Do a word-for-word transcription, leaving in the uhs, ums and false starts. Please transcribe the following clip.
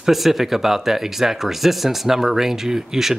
Specific about that exact resistance number range you, you should